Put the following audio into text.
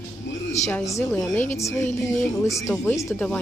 Чай зелений від своєї лінії, листовий з додаванням.